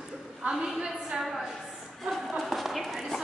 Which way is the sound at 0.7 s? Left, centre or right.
Centre.